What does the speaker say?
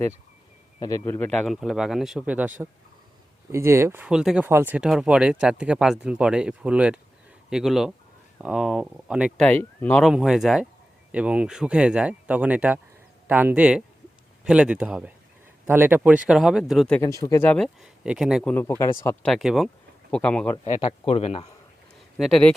Red velvet dragon ফলের বাগানে। সুপ্রিয় দর্শক, এই যে ফুল থেকে ফল সেট হওয়ার পরে 4 থেকে 5 দিন পরে এই ফুলের এগুলো অনেকটাই নরম হয়ে যায় এবং শুকিয়ে যায়, তখন এটা টান দিয়ে ফেলে দিতে হবে। তাহলে এটা পরিষ্কার হবে, দ্রুত এখানে শুকে যাবে, এখানে কোনো প্রকারের ছত্রাক এবং পোকামাকড় অ্যাটাক করবে না। এটা রেখে।